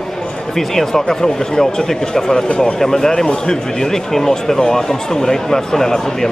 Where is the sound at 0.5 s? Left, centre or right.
Centre.